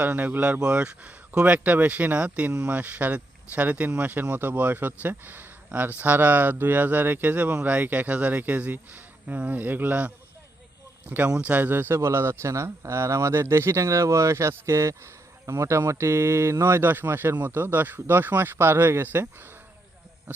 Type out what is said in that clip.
কারণ এগুলার বয়স খুব একটা বেশি না, 3 মাস 3.5 মাসের মতো বয়স হচ্ছে। আর সারা 2000 কেজি এবং রাইক 1000 কেজি। এগুলা কেমন সাইজ হয়েছে বলা যাচ্ছে না। আর আমাদের দেশি ট্যাংরার বয়স আজকে মোটামুটি 9-10 মাসের মতো, 10 মাস পার হয়ে গেছে।